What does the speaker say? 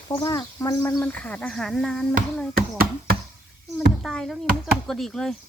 เพราะว่ามันขาดอาหารนานมันก็เลยผอม มันจะตายแล้วนี่ไม่กระดุกกระดิกเลย